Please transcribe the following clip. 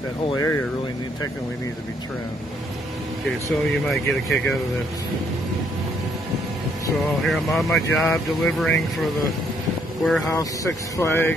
That whole area really technically needs to be trimmed. Okay, so you might get a kick out of this. So here I'm on my job delivering for the warehouse Six Flags.